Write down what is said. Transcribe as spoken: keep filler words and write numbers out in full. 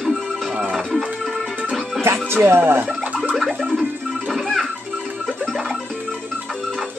Oh. Gotcha!